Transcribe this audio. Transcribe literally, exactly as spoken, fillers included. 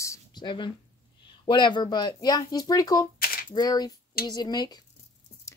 Seven. Whatever, but yeah, he's pretty cool. Very easy to make.